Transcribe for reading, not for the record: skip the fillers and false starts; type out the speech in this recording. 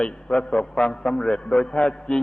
ประสบความสำเร็จโดยแท้จริง